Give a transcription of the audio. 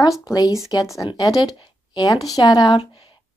First place gets an edit and a shout out.